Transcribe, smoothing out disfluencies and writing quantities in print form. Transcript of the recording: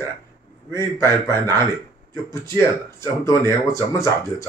来，没摆哪里就不见了。这么多年我怎么找就找。